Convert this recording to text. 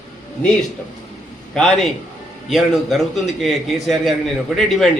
నీ ఇష్టం. కానీ ఇలా నువ్వు జరుగుతుంది కేసీఆర్ గారికి నేను ఒకటే డిమాండ్.